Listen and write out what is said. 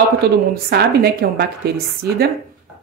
Álcool todo mundo sabe, né, que é um bactericida.